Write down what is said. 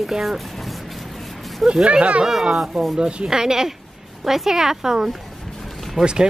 Don't. She doesn't have her iPhone, does she? I know. What's her iPhone? Where's Kay?